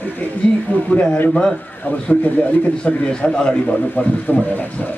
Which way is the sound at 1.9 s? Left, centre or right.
Left.